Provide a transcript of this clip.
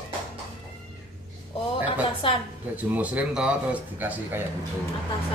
Oh, atasan. Baju muslim toh, terus dikasih kayak gitu. Atasan.